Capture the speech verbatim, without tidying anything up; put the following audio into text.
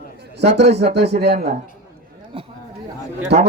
सतराशे सतराशे द्या यांना. थांबा.